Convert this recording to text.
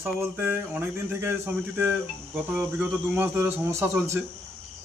সমস্যা বলতে অনেক দিন থেকে সমিতিতে বিগত 2 মাস ধরে সমস্যা চলছে।